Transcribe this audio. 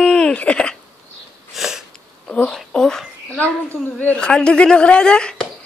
Oh. En nou rondom de wereld. Gaat Luc het nog redden?